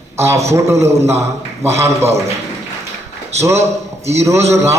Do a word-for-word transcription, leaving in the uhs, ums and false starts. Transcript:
ఆ ఫోటోలో ఉన్న మహానుభావుడు. సో ఈరోజు రా.